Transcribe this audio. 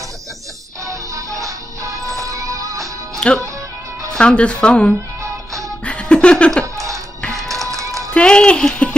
Oh, found this phone. Dang!